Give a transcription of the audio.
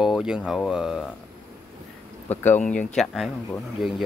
យើងរកបកងយើងចាក់ហើយបងប្អូនយើង។